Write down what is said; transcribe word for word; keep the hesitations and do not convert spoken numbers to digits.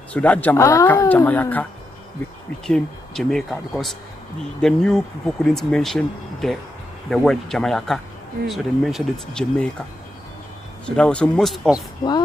So that Jamayaka, Oh. Jamayaka became Jamaica because the, the new people couldn't mention the, the word Jamayaka, mm. So they mentioned it Jamaica. So that was so most of Wow.